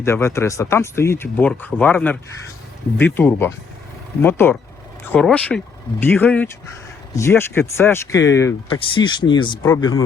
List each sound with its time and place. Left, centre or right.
0.0 s speech: centre